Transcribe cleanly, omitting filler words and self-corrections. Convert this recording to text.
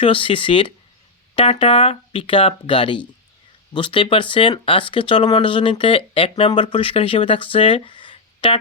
সিসির tata pickup গাড়ি। বুঝতেই পারছেন, আজকে চলমান রজনীতে 1 নম্বর পুরস্কার হিসেবে থাকছে।